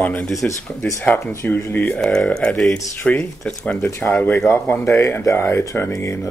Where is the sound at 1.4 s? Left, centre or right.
Left.